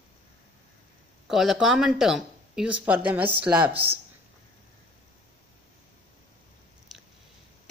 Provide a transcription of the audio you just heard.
Called the common term used for them as Slavs.